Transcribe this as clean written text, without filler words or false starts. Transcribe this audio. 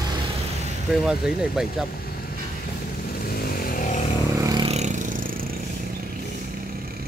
Cây hoa giấy này 700.